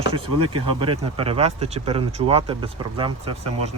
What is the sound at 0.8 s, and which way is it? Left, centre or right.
Speech, centre.